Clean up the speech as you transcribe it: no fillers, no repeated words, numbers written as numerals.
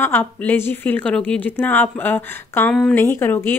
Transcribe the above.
आप lazy feel करोगी, जितना आप काम नहीं करोगी।